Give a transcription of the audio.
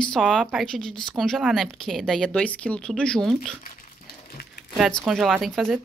Só a parte de descongelar, né? Porque daí é 2 quilos tudo junto. Pra descongelar tem que fazer